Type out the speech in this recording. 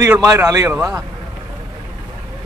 மாதிரி அலைகிறதா?